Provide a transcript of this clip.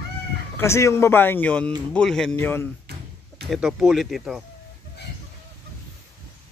Kasi yung babaeng yon, bullhen yon. Ito, pulit ito.